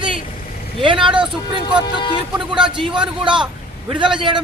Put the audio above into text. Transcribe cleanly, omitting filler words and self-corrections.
ఏనాడో సుప్రీంకోర్టు తీర్పును కూడా, జీవోను కూడా విడుదల చేయడం.